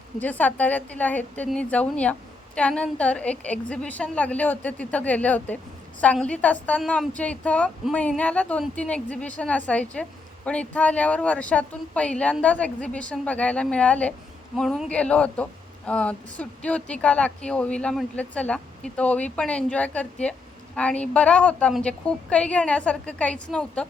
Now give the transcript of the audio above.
जे साताऱ्यातील आहेत त्यांनी जाऊन या. त्यानंतर एक एक्झिबिशन लागले होते, तिथं गेले होते. सांगलीत असताना आमच्या इथं महिन्याला 2-3 एक्झिबिशन असायचे, पण इथं आल्यावर वर्षातून पहिल्यांदाच एक्झिबिशन बघायला मिळाले म्हणून गेलो होतो. सुट्टी होती काल आखी. ओवीला म्हटलं चला, तिथं ओवी पण एन्जॉय करते आणि बरा होता, म्हणजे खूप काही घेण्यासारखं काहीच नव्हतं.